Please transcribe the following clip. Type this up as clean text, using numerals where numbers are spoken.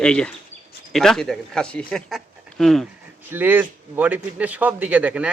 এই যে এটা খাসি দেখেন, খাসি। লেজ, বডি ফিটনেস সব দিকে দেখেন।